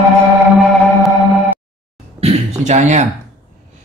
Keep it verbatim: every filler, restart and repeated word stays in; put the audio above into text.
Xin chào anh em.